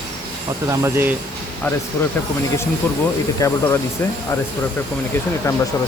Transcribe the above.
অর্থাৎ আমরা যে RS485 communication করব, এটা কেবলটা ওরা দিছে RS485 communication. এটা আমরা সরাসরি।